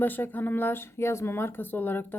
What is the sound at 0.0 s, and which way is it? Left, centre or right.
Speech, centre.